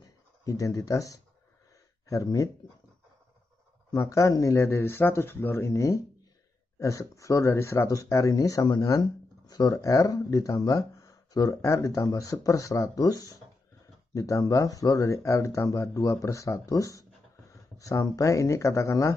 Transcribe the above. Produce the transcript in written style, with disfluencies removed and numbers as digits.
Identitas Hermite. Maka nilai dari 100 floor ini, floor dari 100 R ini sama dengan floor R ditambah floor R ditambah 1/100 ditambah floor dari R ditambah 2/100 sampai ini katakanlah.